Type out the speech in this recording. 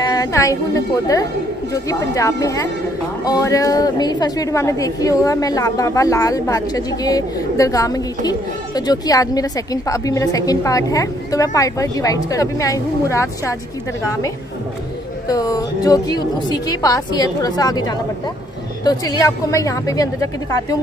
मैं आई हूँ नकोदर जो कि पंजाब में है और मेरी फर्स्ट वीडियो में आपने देखी होगा, मैं बाबा लाल बादशाह जी के दरगाह में गई थी, तो जो कि आज मेरा सेकंड, अभी मेरा सेकंड पार्ट है, तो मैं part wise divide कर। अभी मैं आई हूँ मुराद शाह जी की दरगाह में, तो जो कि उसी के पास ही है, थोड़ा सा आगे जाना पड़ता है। तो चलिए आपको मैं यहाँ पे भी अंदर जाके दिखाती हूँ।